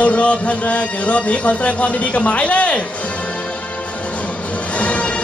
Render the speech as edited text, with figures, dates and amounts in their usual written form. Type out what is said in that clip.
รอบท่านแรกในรอบนี้ขอแสดงความยินดีกับหมายเลข